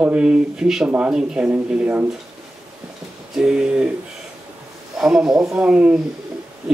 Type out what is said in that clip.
Habe ich viele Schamanen kennengelernt. Die haben am Anfang